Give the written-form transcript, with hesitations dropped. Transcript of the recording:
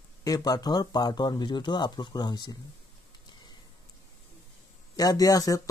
এই পাঠৰ পাৰ্ট 1 ভিডিঅ'টো আপলোড কৰা হৈছিল। ইয়াত দিয়া আছে।